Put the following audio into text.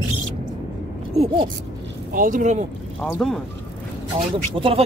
Oho! Aldım Ramo. Aldın mı? Aldım. O tarafa.